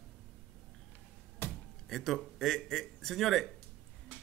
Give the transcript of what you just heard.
Esto, señores.